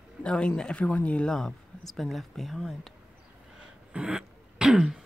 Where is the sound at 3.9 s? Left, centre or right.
Centre.